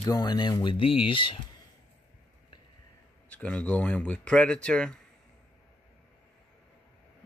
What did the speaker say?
Going in with these, it's going to go in with Predator.